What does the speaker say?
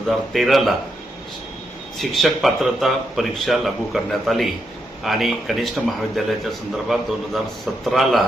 2013ला शिक्षक पात्रता परीक्षा लागू करण्यात आली आणि कनिष्ठ महाविद्यालयाच्या संदर्भात 2017ला.